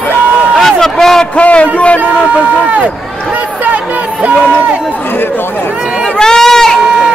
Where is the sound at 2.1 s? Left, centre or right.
Right.